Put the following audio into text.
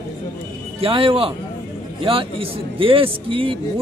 क्या है वह? यह इस देश की।